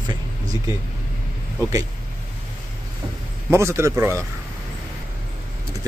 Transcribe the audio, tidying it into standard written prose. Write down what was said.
Así que, ok. Vamos a traer el probador. Aquí.